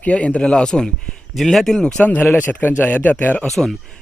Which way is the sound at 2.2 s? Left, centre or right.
Left.